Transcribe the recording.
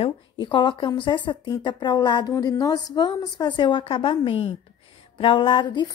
E colocamos essa tinta para o lado onde nós vamos fazer o acabamento, para o lado de